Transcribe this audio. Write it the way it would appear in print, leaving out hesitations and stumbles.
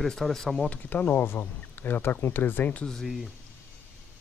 Emprestaram essa moto que tá nova. Ela tá com 300 e...